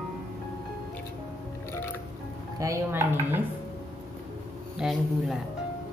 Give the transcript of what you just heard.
Kayu manis dan gula.